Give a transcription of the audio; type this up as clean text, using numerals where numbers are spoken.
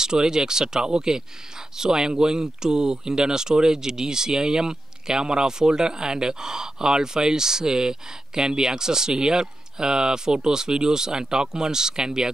Storage, etc. Okay, so I am going to internal storage, DCIM, camera folder, and all files can be accessed here. Photos, videos and documents can be